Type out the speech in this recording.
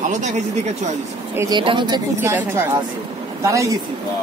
এই যে এটা হচ্ছে কুচিটা থাকছে। দাঁড়াই গেছি।